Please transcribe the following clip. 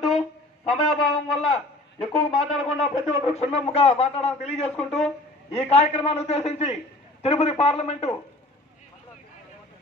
సమయాభావం వల్ల ఎక్కువ మాట్లాడకుండా ప్రతి ఒక్కరు క్షుణ్ణంగా మాట్లాడాలని తెలియజేసుకుంటూ ఈ కార్యక్రమాన్ని ఉద్దేశించి తిరుపతి పార్లమెంటు.